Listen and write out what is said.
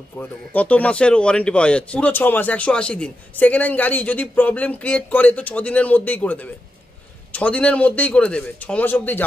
করে দেবো। কত মাসের ওয়ারেন্টি পাওয়া যাচ্ছে? পুরো 6 মাস, 180 দিন। সেকেন্ড হ্যান্ড গাড়ি যদি প্রবলেম ক্রিয়েট করে তো 6 দিনের মধ্যেই করে দেবে, 6 দিনের মধ্যেই করে দেবে, 6 মাস অবধি।